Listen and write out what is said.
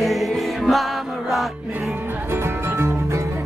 Mama, rock me.